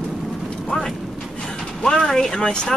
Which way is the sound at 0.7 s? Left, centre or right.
Left.